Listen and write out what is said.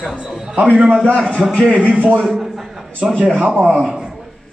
Habe ich mir mal gedacht, okay, wie voll solche Hammer.